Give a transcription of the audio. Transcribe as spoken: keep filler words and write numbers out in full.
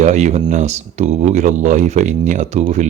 അയ്യുഹന്നാസ് തൂബു ഇലല്ലാഹി ഫഇന്നി അതൂബു ഫിൽ.